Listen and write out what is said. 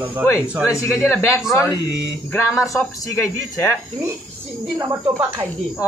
ओइ, यसलाई सिकाइदिए, व्याकरण, ग्रामर सब सिकाइदिए छ्या। तिमी सिक्दी नभए टोपा खाइदिए।